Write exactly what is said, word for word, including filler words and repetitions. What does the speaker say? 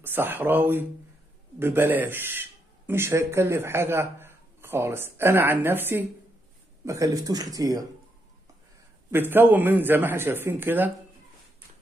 صحراوي ببلاش، مش هيتكلف حاجة خالص. أنا عن نفسي ما كلفتوش كتير. بتكون من زي ما إحنا شايفين كده.